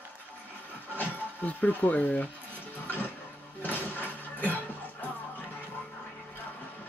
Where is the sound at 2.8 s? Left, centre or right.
Left.